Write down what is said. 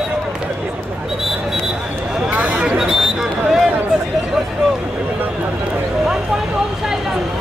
1 point Om Sai.